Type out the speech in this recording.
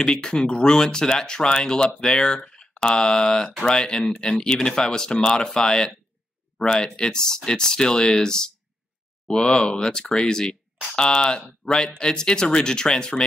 To be congruent to that triangle up there, right? And even if I was to modify it, right, it still is. Whoa, that's crazy. Right, it's a rigid transformation.